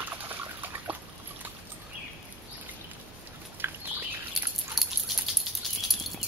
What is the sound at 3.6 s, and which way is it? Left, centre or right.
Bird, right.